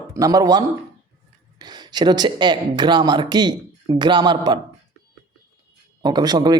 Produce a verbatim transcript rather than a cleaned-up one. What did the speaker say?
Number one সেটা হচ্ছে এক, গ্রামার। কি? Grammar part. ওকে, আমি সংক্ষেপে।